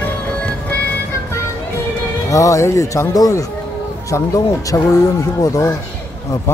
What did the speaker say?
아, 여기 장동욱 최고위원 후보도.